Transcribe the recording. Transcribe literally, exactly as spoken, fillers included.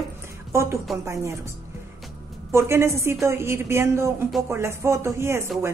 o tus compañeros. ¿Por qué necesito ir viendo un poco las fotos y eso? Bueno,